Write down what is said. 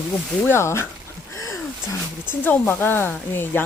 이거 뭐야? 자, 우리 친정엄마가 예,